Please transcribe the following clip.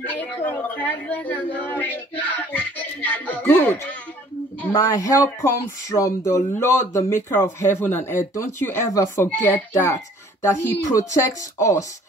Maker of heaven and earth. Good. My help comes from the Lord, the maker of heaven and earth. Don't you ever forget that he protects us.